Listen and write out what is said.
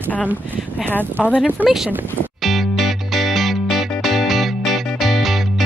I have all that information.